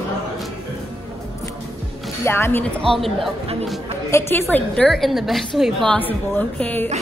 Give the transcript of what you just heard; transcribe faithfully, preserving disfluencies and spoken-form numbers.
Yeah, I mean, it's almond milk. I mean, it tastes like dirt in the best way possible, okay?